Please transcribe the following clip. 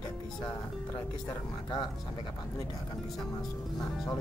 Tidak bisa terregister, maka sampai kapanpun tidak akan bisa masuk. Nah,